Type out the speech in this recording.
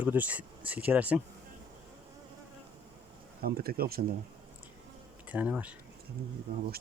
Güdür silkelersin. Ham petek yok sende. Bir tane var. Tamam, bana boş.